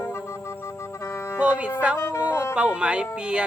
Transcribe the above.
โควิดเซาเป้าหมายเปลี่ย